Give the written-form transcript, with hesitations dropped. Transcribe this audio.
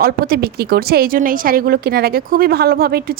অল্পতে বিক্রি করছে। এই জন্য এই শাড়িগুলো কেনার আগে খুবই ভালোভাবে একটু